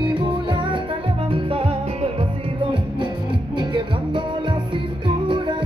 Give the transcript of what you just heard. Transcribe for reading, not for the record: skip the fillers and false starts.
Mulata levantando el vacilón y quebrando la cintura.